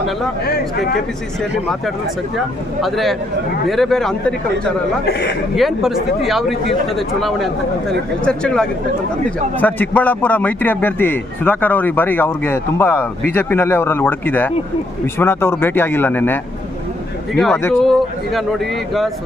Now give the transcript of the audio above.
ಎಲ್ಲ ಕೆಪಿಸಿಸಿಯಲ್ಲಿ ಮಾತಾಡೋದು ಸತ್ಯ. ಆದರೆ ಬೇರೆ ಬೇರೆ ಆಂತರಿಕ ವಿಚಾರ ಅಲ್ಲ, ಏನು ಪರಿಸ್ಥಿತಿ ಯಾವ ರೀತಿ ಇರ್ತದೆ ಚುನಾವಣೆ ಅಂತಕ್ಕಂಥ ರೀತಿಯಲ್ಲಿ ಚರ್ಚೆಗಳಾಗಿರ್ತಕ್ಕಂಥದ್ದು ನಿಜ. ಸರ್, ಚಿಕ್ಕಬಳ್ಳಾಪುರ ಮೈತ್ರಿ ಅಭ್ಯರ್ಥಿ ಸುಧಾಕರ್ ಅವರು ಈ ಬಾರಿ ಅವ್ರಿಗೆ ತುಂಬಾ ಬಿಜೆಪಿನಲ್ಲೇ ಅವರಲ್ಲಿ ಒಡಕಿದೆ. ವಿಶ್ವನಾಥ್ ಅವರು ಭೇಟಿ ಆಗಿಲ್ಲ ನಿನ್ನೆ. ಈಗ ನೀವು ಅಧ್ಯಕ್ಷ ಇದು ಈಗ ನೋಡಿ, ಈಗ.